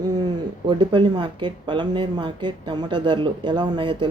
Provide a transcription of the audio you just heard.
Vaddipalli market, Palamaner market టమాటా ధరలు ఎలా ఉన్నాయో.